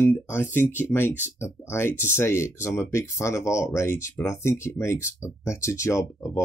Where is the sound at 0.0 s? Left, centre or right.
Left.